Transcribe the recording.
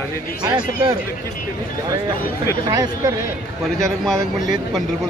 परिचारक मालक म्हणले पंढरपूर.